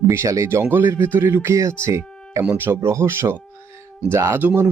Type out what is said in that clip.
বিশাল এই জঙ্গলের ভেতরে লুকিয়ে আছে এমন সব রহস্য যা আজও মানুষ।